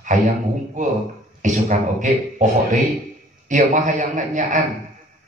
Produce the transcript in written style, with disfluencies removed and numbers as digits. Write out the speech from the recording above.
Hayang hungkul isukan oge poho deui. Ieu mah hayangna nyaan.